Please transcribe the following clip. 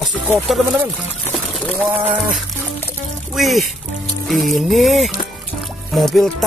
Masih kotor teman-teman. Wah, wih, ini mobil.